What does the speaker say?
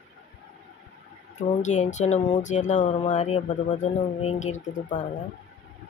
தூங்கி எழுந்தோன்னே மூஞ்சியெல்லாம் ஒரு மாதிரியா பது பதுன்னு வீங்கி இருக்குது பாருங்கள்.